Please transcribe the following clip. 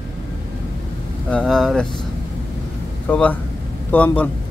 잘했어. 줘봐. 또 한 번.